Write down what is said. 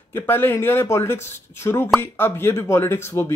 कि पहले इंडिया ने पॉलिटिक्स शुरू की, अब ये भी पॉलिटिक्स वो भी।